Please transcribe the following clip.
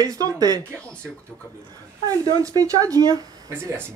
T. O que aconteceu com o teu cabelo, cara? Ah, ele deu uma despenteadinha. Mas ele é assim.